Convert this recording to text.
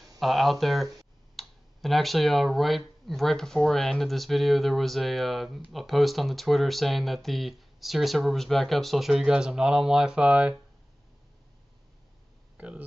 Out there. And actually, right before I ended this video, there was a post on the Twitter saying that the Siri server was back up. So I'll show you guys. I'm not on Wi-Fi. Got a